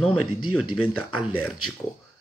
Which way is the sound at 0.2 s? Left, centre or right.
Left.